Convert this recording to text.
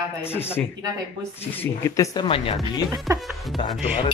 Sì. Una pettinata è impossibile. Sì, che te stai mangiando lì? Intanto, guarda.